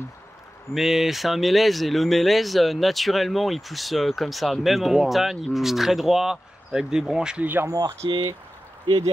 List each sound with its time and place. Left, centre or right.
0.7 s speech: centre
7.4 s speech: right
8.0 s speech: right